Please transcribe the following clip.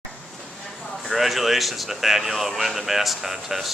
Congratulations, Nathaniel, on winning the mask contest.